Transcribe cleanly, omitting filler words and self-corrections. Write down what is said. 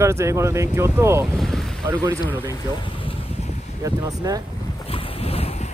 わらず英語の勉強とアルゴリズムの勉強やってますね。